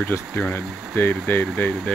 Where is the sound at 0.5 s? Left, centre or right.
Left.